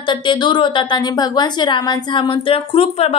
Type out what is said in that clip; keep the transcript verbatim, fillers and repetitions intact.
तर ते दूर होतात आणि भगवान श्रीरामांचा हा मंत्र खूप प्रभाव.